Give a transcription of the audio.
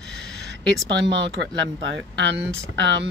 It's by Margaret Lembo, and